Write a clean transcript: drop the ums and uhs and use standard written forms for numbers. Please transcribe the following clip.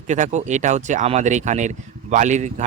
দেখতে থাকো, এটা হচ্ছে আমাদের এখানের বালির ঘাট।